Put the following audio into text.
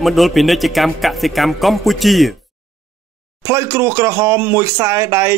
មណ្ឌលពាណិជ្ជកម្មកសិកម្មកម្ពុជា។ ផ្លូវគ្រួសក្រហមមួយខ្សែដែល